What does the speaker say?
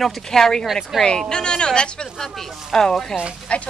Don't have to carry her in a crate. No, no, no, that's for the puppies. Oh, okay. I told.